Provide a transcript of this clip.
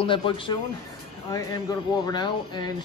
That bike soon. I am going to go over now and